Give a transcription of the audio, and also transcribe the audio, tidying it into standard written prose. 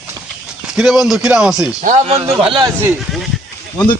কিরে বন্ধু, কিরাম আছিস? হ্যাঁ বন্ধু, ভালো আছি। বন্ধু।